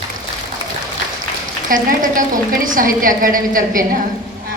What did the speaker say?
Karnataka Konkani Sahitya Akademi तर्फेन.